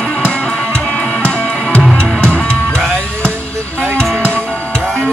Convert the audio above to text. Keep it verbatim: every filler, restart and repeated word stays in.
Riding the night train, riding.